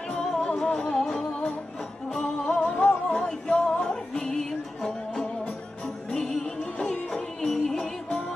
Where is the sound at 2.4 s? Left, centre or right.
Left.